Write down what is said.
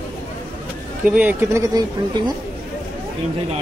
कि भैया कितने कितने की प्रिंटिंग है?